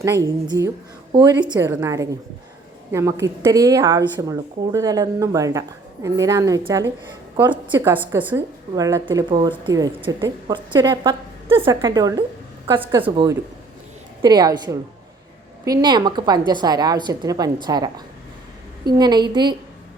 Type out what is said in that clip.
ഇഞ്ചിയും ഒരു ചെറുനാരങ്ങയും നമുക്ക് ഇത്രയേ ആവശ്യമുള്ളൂ, കൂടുതലൊന്നും വേണ്ട. എന്തിനാന്ന് വെച്ചാൽ കുറച്ച് കസ്കസ് വെള്ളത്തിൽ പോർത്തി വെച്ചിട്ട് കുറച്ചൊരു 10 സെക്കൻഡ് കൊണ്ട് കസ്കസ് പോരും, ഇത്രയേ ആവശ്യമുള്ളൂ. പിന്നെ നമുക്ക് പഞ്ചസാര, ആവശ്യത്തിന് പഞ്ചസാര. ഇങ്ങനെ ഇത്.